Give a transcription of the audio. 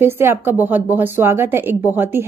फिर से आपका बहुत बहुत स्वागत है एक बहुत ही।